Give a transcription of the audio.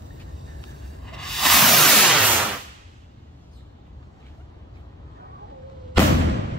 (no speech)